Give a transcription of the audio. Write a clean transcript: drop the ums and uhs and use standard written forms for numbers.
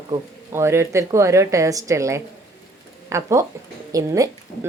ഓരോരുത്തർക്കും ഓരോ ടേസ്റ്റ് അല്ലേ. അപ്പോൾ ഇന്ന്.